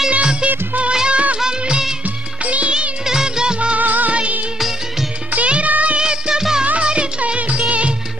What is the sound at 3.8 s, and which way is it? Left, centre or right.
Music of bollywood, right.